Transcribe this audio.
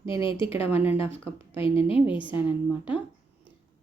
నేనైతే ఇక్కడ 1.5 కప్పు పైననే వేసాను అనమాట.